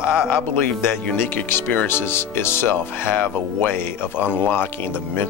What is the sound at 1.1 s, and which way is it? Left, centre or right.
Speech, left.